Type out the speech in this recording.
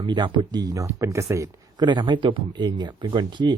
มีดาวพุธดีเนาะเป็นเกษตร ก็เลยทำให้ตัวผมเองเนี่ยเป็นคนที่